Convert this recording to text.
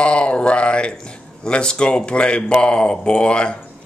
All right, let's go play ball, boy.